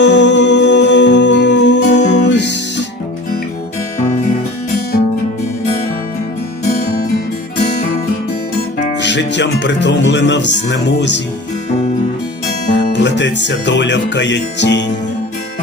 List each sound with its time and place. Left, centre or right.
0.0 s music: left
9.0 s music: left
12.7 s music: left